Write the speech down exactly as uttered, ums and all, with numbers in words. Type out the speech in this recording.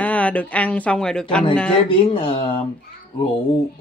À, được ăn xong rồi được anh Cái này chế biến uh, rượu.